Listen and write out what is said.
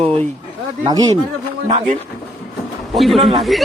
ওই নাগিন। নাগিন, অরিজিনাল নাগিন।